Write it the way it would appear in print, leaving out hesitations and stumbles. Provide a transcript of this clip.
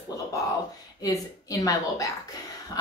Little ball is in my low back.